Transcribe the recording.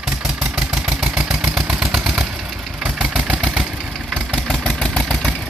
(no speech)